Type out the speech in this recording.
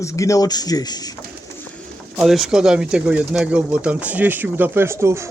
Zginęło 30. Ale szkoda mi tego jednego, bo tam 30 Budapesztów.